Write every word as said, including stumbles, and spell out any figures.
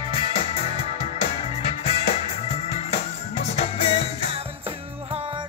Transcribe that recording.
Must have been driving too hard.